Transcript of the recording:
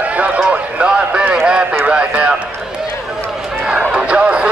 Chuckle not very happy right now. Did y'all see?